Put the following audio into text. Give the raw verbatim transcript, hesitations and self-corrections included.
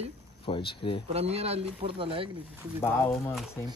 Pode crer. Pra mim era ali Porto Alegre, tudo igual. Bah, ô, mano, sempre.